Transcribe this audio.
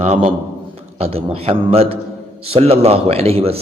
നാമം അത് മുഹമ്മദ് സല്ലല്ലാഹു അലൈഹി.